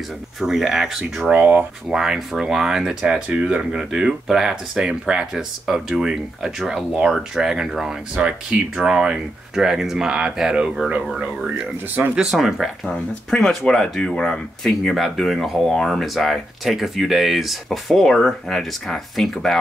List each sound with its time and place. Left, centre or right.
0.4 s speech: centre
1.3 s speech: right
1.9 s speech: centre
11.1 s speech: right
12.2 s speech: centre